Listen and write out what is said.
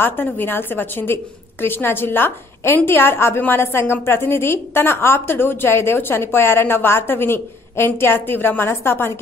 వార్తను వినాల్సి వచ్చింది. కృష్ణా జిల్లా ఎన్టీఆర్ అభిమాన సంఘం ప్రతినిధి తన ఆప్తుడు జయదేవ్ చనిపోయారన్న వార్త విని ఎన్టీఆర్ తీవ్ర మనస్తాపానికి.